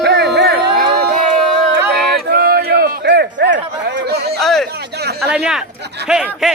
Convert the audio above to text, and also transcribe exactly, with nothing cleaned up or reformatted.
เฮ้เฮ้ to you เฮ้เฮ้ เอ้ย อะไรเนี่ย เฮ้เฮ้.